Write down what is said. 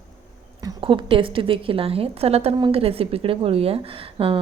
खूप टेस्टी देखील आहे. चला तर मग रेसिपीकडे वळूया.